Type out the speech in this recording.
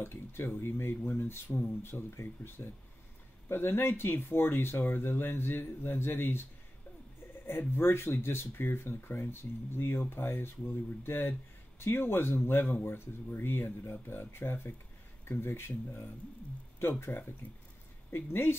Looking, too. He made women swoon, so the paper said. By the 1940s, however, the Lanzettis had virtually disappeared from the crime scene. Leo, Pius, Willie were dead. Tio was in Leavenworth, is where he ended up, traffic conviction, dope trafficking.